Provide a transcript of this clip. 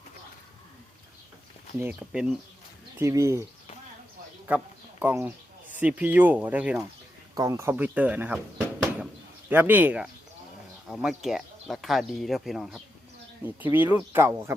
นี่ก็เป็น ทีวี กับกล่อง CPU ได้อพี่น้องกล่องคอมพิวเตอร์นะครับนี่ครับแบบนี้ก็ เอามาแกะราคาดีเด้อพี่น้องครับ นี่ทีวีรุ่นเก่าครับ